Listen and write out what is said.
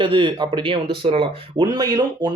அப்படின்னே வந்து சொல்லலாம். உண்மையிலும்.